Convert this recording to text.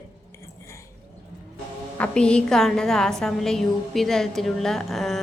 അപ്പോൾ ഈ കാണുന്നത് ആസാമിലെ UP തലത്തിലുള്ള.